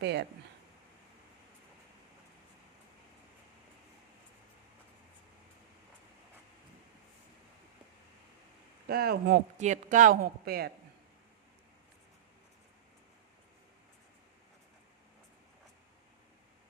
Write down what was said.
8 967 968